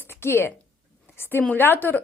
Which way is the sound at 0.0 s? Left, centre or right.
Left.